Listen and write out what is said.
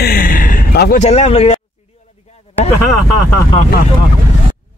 आपको चलना है हम लोग।